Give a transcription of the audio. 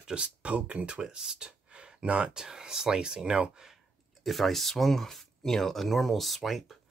Just poke and twist, not slicing. Now, if I swung, you know, a normal swipe